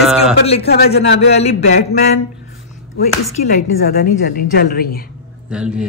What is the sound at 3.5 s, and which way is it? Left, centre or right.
A woman's voice, left.